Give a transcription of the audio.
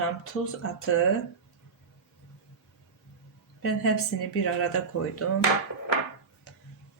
Tuz atı. Ben hepsini bir arada koydum.